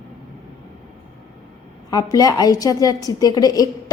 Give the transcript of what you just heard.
आपल्या आईच्या त्या चितेकडे एकटक.